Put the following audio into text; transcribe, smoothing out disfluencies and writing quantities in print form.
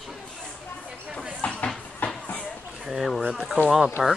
Okay, we're at the Koala Park.